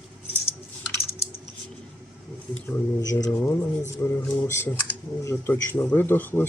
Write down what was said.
Контрольне джерело навіть збереглося. Вже точно видохлося.